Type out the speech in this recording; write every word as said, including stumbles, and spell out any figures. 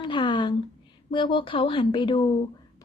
ทาง เมื่อพวกเขาหันไปดู